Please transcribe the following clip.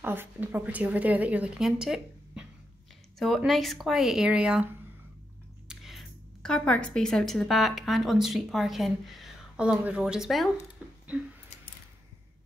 Of the property over there that you're looking into. So nice quiet area, car park space out to the back and on street parking along the road as well.